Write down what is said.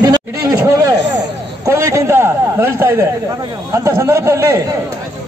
ಇಡೀ ವಿಶ್ವವೇ ಕೋವಿಡ್ ಇಂದ ನರಳ್ತಾ ಇದೆ. ಅಂತ ಸಂದರ್ಭದಲ್ಲಿ.